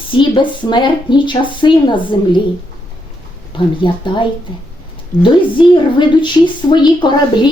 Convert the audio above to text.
Всі безсмертні часи на землі. Пам'ятайте, до зір ведучи свої кораблі.